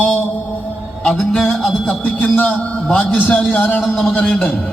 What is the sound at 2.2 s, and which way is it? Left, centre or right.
A man's voice, left.